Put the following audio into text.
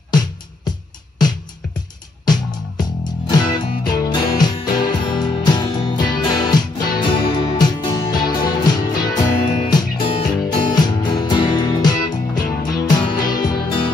(no speech)